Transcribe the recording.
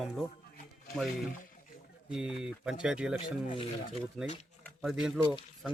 మరి ఈ పంచాయతీ ఎలక్షన్ జరుగుతున్నాయి. మరి దీంట్లో.